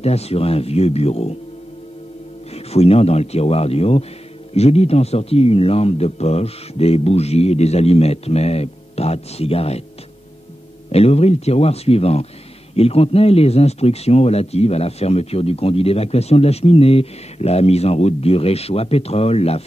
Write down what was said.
Sur un vieux bureau. Fouinant dans le tiroir du haut, Judith en sortit une lampe de poche, des bougies et des allumettes, mais pas de cigarettes. Elle ouvrit le tiroir suivant. Il contenait les instructions relatives à la fermeture du conduit d'évacuation de la cheminée, la mise en route du réchaud à pétrole, la